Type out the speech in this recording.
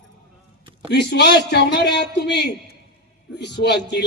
विश्वास ठेवणारे आहात तुम्ही. विश्वास दिला.